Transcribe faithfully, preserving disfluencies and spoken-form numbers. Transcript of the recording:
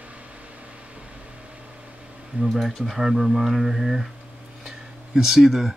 Go back to the hardware monitor here. You can see the